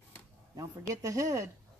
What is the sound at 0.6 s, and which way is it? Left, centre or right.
Speech, right.